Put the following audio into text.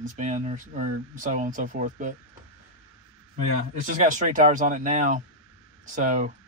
Spin or so on and so forth. But yeah, it's just got street tires on it now. So.